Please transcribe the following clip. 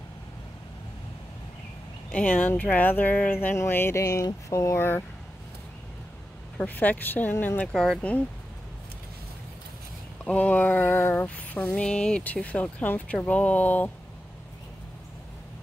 And rather than waiting for perfection in the garden, or for me to feel comfortable